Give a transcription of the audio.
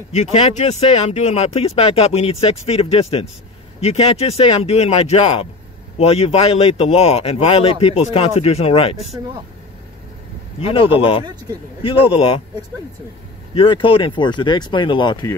You can't just say I'm doing my, please back up, we need 6 feet of distance. You can't just say I'm doing my job while you violate the law and violate people's constitutional rights. Explain the law. You know the law. You know the law. Explain it to me. You're a code enforcer. They explain the law to you.